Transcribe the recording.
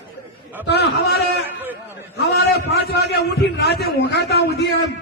તો હવારે હવારે 5 વાગે ઉઠીને રાતે ઊંઘાતા સુધી.